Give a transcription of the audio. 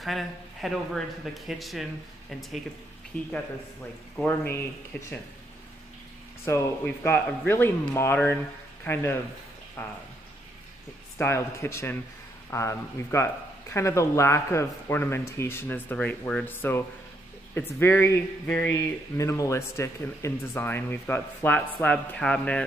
Kind of head over into the kitchen and take a peek at this like gourmet kitchen. So we've got a really modern kind of styled kitchen. We've got kind of the lack of ornamentation is the right word. So it's very, very minimalistic in design. We've got flat slab cabinets.